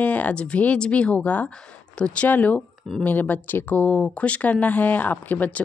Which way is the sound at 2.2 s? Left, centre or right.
Left.